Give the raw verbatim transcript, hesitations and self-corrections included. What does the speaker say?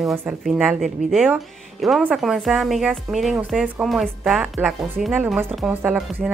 Hasta el final del video. Y vamos a comenzar, amigas. Miren ustedes cómo está la cocina. Les muestro cómo está la cocina.